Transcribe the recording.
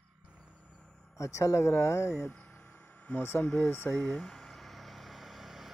अच्छा लग रहा है, मौसम भी सही है।